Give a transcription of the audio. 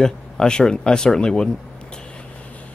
I certainly wouldn't.